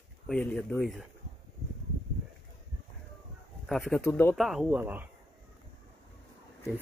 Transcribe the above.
Olha ali, dois. Cá fica tudo da outra rua lá. Ele